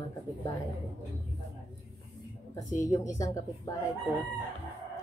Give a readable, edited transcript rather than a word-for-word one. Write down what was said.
Kapitbahay ko. Kasi yung isang kapitbahay ko,